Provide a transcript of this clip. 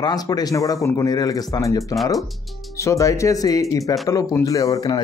Transportation కూడా కొన్ని కొన్ని ఏరియాలకు ఇస్తానని చెప్తున్నారు. సో దయచేసి ఈ పెట్టలు పుంజులు ఎవరికైనా